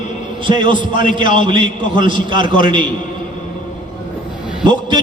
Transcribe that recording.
সেই ওসমানীকে আওয়ামী লীগ কখনো স্বীকার করেনি। মুক্তি।